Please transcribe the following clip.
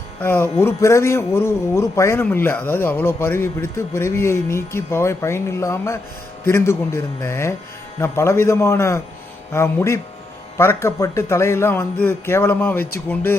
ஒரு பிறவியும் ஒரு பயனும் இல்லை. அதாவது அவ்வளோ பறவையை பிடித்து பிறவியை நீக்கி பயன் இல்லாமல் திரிந்து கொண்டிருந்தேன். நான் பலவிதமான முடி பறக்கப்பட்டு தலையெல்லாம் வந்து கேவலமாக வச்சு கொண்டு.